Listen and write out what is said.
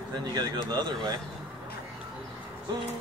Then you got to go the other way.